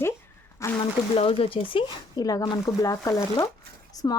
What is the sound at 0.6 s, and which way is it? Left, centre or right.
Speech, left.